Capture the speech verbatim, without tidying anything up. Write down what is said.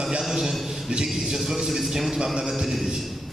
Mawiano, że, że dzięki Związkowi Sowieckiemu to mam nawet telewizję.